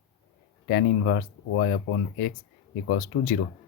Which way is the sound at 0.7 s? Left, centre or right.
Left.